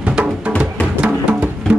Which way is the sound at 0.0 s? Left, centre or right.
Right.